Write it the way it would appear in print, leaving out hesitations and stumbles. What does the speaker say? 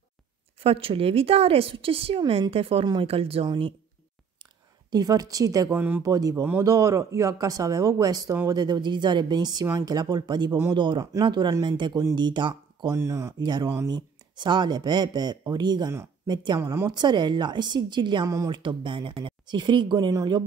Faccio lievitare e successivamente formo i calzoni. Li farcite con un po' di pomodoro. Io a casa avevo questo, ma potete utilizzare benissimo anche la polpa di pomodoro, naturalmente condita con gli aromi, sale, pepe, origano. Mettiamo la mozzarella e sigilliamo molto bene. Si friggono in olio.